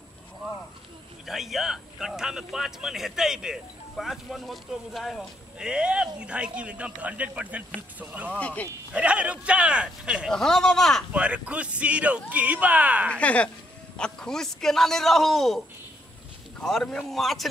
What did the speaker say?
बुझाइया कट्ठा में 5 मन हेतै बे। 5 मन होत तो बुझाय हो। ए बुझाई की एकदम 100% फिक्स हो। अरे रूपचंद। हां बाबा पर खुशी रहो की बात। आ खुश केना नहीं रहू, घर में माछ।